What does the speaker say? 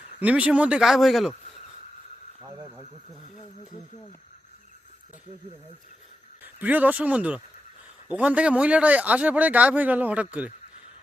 নিমিষের মধ্যে গায়েব হয়ে গেল। প্রিয় দর্শক বন্ধুরা, ওখান থেকে মহিলাটা আসার পরে গায়েব হয়ে গেল হঠাৎ করে।